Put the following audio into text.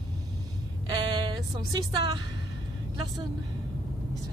Som sista glassen.